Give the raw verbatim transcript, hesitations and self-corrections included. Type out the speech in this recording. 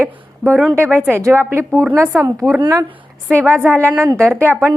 भरून ठेवायचं आहे. जेव्हा आपली पूर्ण संपूर्ण सेवा झाल्यानंतर ते आपण.